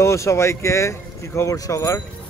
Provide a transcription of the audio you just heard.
সবাইকে, কি খবর সবার?